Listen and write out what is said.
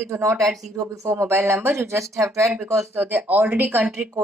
Do not add 0 before mobile number. You just have to add because they already country code.